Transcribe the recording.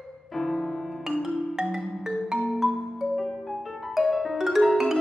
(no speech)